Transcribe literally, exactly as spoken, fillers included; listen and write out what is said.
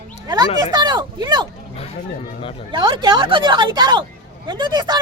ఎలా తీస్తాడు ఇల్లు? ఎవరికి ఎవరికి ఉంది అధికారం? ఎందుకు తీస్తాడు?